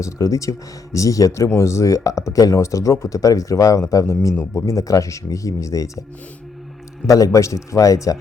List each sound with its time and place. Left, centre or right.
0.0 s speech: left
7.0 s a man's voice: centre
7.3 s speech: left